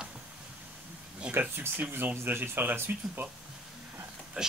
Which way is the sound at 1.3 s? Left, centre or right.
Right.